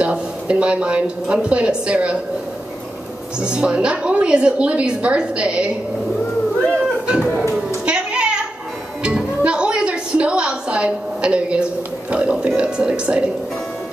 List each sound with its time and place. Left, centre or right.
0.0 s a woman's voice: centre
3.3 s a woman's voice: centre
7.8 s music: centre